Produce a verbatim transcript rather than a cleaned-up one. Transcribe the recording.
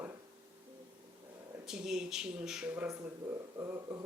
тієї чи іншої вразливої.